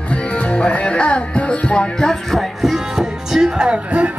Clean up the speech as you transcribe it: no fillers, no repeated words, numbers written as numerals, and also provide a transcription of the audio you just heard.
1, 2, 3, 4, 5, 6, 7, 8, 1, 2.